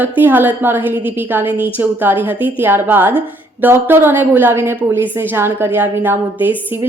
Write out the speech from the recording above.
લટકતી હાલતમાં રહેલી દીપિકાને નીચે ઉતારી હતી. ત્યારબાદ ડોક્ટરોને બોલાવીને પોલીસને જાણ કર્યા વિના મુદ્દે સિવિલ.